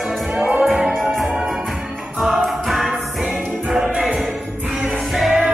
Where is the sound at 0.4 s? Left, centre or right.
Right.